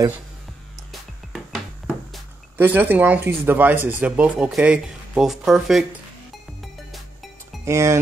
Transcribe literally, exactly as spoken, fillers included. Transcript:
There's nothing wrong with these devices. They're both okay, both perfect. And